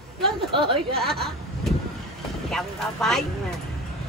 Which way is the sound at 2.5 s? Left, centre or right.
Centre.